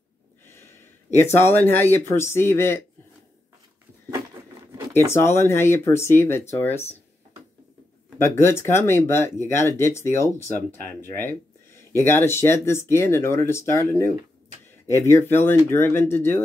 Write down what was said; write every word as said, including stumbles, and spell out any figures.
It's all in how you perceive it. It's all in how you perceive it, Taurus. But good's coming, but you gotta ditch the old sometimes, right? You gotta shed the skin in order to start anew. If you're feeling driven to do